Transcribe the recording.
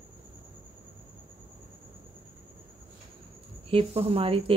Hip हमारी।